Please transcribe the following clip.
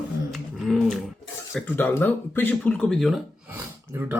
একটু ডাল দাও, বেশি ফুলকপি দিও না, একটু ডাল।